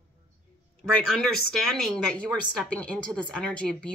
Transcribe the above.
Right? Understanding that you are stepping into this energy of